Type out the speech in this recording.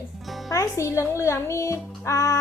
ป้ายสีเหลืองๆมี